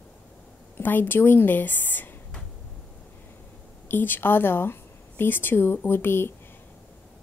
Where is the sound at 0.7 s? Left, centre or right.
Left.